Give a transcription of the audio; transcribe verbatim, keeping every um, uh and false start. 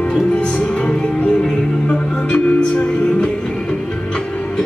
我已試過極夜不肯凄美。